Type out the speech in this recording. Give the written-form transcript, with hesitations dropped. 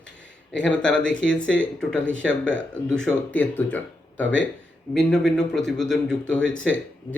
এখানে তারা দেখিয়েছে টোটাল হিসাব 273 জন। তবে ভিন্ন ভিন্ন প্রতিবেদন যুক্ত হয়েছে।